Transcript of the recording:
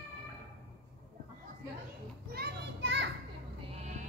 고양이 있다.